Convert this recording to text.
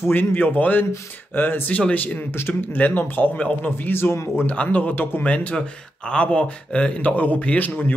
Wohin wir wollen. Sicherlich in bestimmten Ländern brauchen wir auch noch Visum und andere Dokumente, aber in der Europäischen Union.